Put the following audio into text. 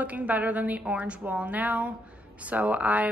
Looking better than the orange wall now. So I